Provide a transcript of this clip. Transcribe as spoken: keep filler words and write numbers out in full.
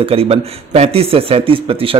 करीबन पैंतीस से सैंतीस प्रतिशत।